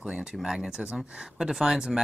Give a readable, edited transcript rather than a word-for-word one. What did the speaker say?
Into magnetism. What defines a